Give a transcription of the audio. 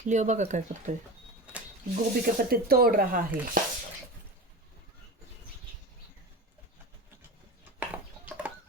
Leo बघा काय करतोय, गोभी के पत्ते तोड़ रहा है.